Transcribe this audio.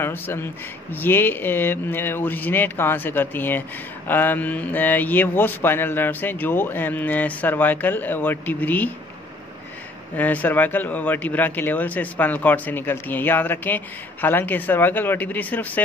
Nerves ये originate कहाँ से करती हैं? ये वो स्पाइनल नर्व्स हैं जो सर्वाइकल वर्टिब्रा के लेवल से स्पाइनल कॉर्ड से निकलती हैं। याद रखें, हालांकि सर्वाइकल वर्टिब्री सिर्फ।